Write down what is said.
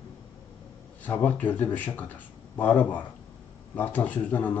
Sabah 4'e 5'e kadar. Bağıra bağıra. Laftan sözden anlamaz.